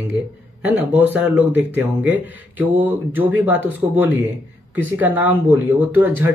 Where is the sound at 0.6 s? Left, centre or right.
Centre.